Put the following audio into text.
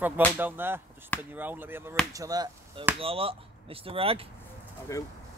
Frogmount down there. I'll just spin you round, let me have a reach of it. There we go, look. Mr. Rag. I do.